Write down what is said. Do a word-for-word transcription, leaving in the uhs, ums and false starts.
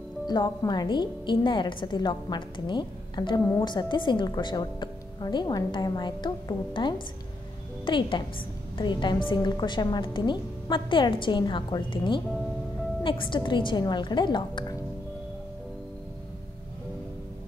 Lock ಮಾಡಿ ಇನ್ನು ಎರಡು ಸತಿ ಲಾಕ್ ಮಾಡ್ತೀನಿ, ಅಂದರೆ ಮೂರು ಸತಿ ಸಿಂಗಲ್ ಕ್ರೋಶೆ ಒಟ್ಟು. ನೋಡಿ, ಒನ್ ಟೈಮ್ ಆಯಿತು, two times, three times, three times single crochet ಮಾಡ್ತೀನಿ. ಮತ್ತೆ ಎರಡು ಚೈನ್ ಹಾಕ್ಕೊಳ್ತೀನಿ. Next three chain ಒಳಗಡೆ ಲಾಕ್.